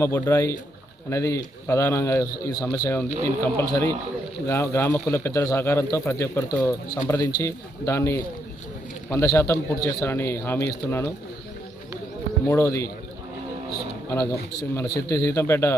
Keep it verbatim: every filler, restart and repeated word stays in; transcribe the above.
బొడ్రాయి అనేది ప్రధానంగా ఈ సమస్యగా ఉంది. దీన్ని కంపల్సరీ గ్రా గ్రామ కుల పెద్దల సహకారంతో ప్రతి ఒక్కరితో సంప్రదించి దాన్ని వంద శాతం పూర్తి చేస్తానని హామీ ఇస్తున్నాను. మూడవది మన మన సీత సీతంపేట.